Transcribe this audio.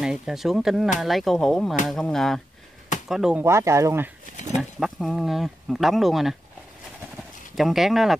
Này xuống tính lấy câu hũ mà không ngờ có đuông quá trời luôn nè. Nè, bắt một đống luôn rồi nè. Trong kén đó là.